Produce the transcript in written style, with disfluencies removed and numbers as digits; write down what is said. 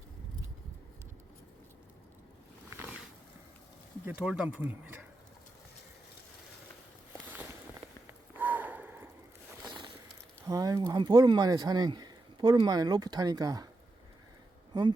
이게 돌단풍입니다. 아이고, 한 보름 만에 산행, 보름 만에 로프 타니까.